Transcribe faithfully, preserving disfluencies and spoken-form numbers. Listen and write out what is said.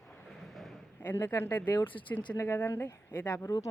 ఎందుకంటే దేవుడు సృష్టించింది కదండి, ఇది అపరూపం.